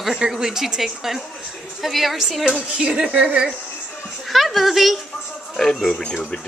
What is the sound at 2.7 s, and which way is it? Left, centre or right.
Speech, centre.